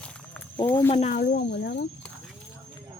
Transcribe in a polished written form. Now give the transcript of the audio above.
โอ้ มะนาวร่วงหมดแล้วมั้ง